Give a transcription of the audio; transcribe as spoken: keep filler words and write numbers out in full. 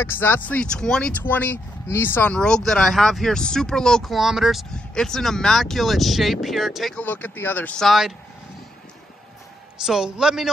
That's the twenty twenty Nissan Rogue that I have here. Super low kilometers. It's in immaculate shape here. Take a look at the other side. So let me know.